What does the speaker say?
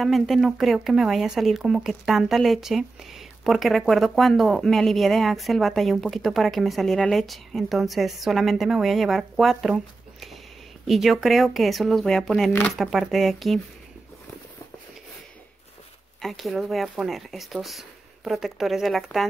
No creo que me vaya a salir como que tanta leche, porque recuerdo cuando me alivié de Axel batallé un poquito para que me saliera leche. Entonces solamente me voy a llevar 4 y yo creo que esos los voy a poner en esta parte de aquí. Aquí los voy a poner, estos protectores de lactancia.